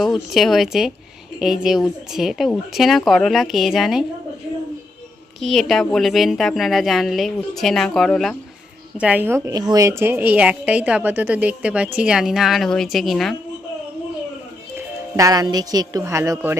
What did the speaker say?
উচ্ছে হয়েছে, এই যে উচ্ছে, এটা উচ্ছে না করলা কে জানে কি এটা বলবেন তা আপনারা জানলে, উচ্ছে না করলা, যাই হোক হয়েছে। এই একটাই তো আপাতত দেখতে পাচ্ছি, জানি না আর হয়েছে কি না। দাঁড়ান দেখি একটু ভালো করে।